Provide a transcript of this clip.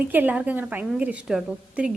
എനിക്ക് എല്ലാവർക്കും ഇങ്ങനെ ഭയങ്കര ഇഷ്ടമാണ് കേട്ടോ. ഒത്തിരി.